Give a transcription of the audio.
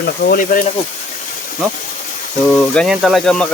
Nakahuli pa rin ako. No? So, ganyan talaga.